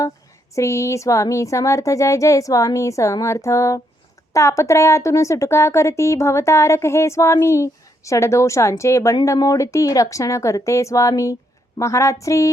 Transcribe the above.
श्री स्वामी समर्थ जय जय स्वामी समर्थ. तापत्रयातून सुटका करती भवतारक हे स्वामी, षडदोषांचे बंड मोडती रक्षण करते स्वामी. महाराज श्री.